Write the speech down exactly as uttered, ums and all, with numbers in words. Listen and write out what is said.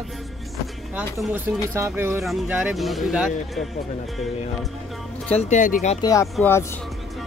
आज तो मौसम भी साफ है और हम जा रहे हैं बनोटी धार। चलते हैं, दिखाते हैं आपको आज।